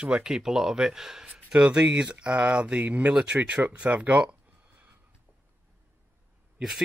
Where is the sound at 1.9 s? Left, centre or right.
Right.